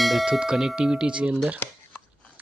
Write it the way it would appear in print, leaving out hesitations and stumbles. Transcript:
Bluetooth connectivity છે અંદર.